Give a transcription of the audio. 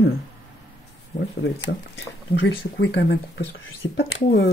Ouais, ça doit être ça. Donc je vais le secouer quand même un coup parce que je sais pas trop.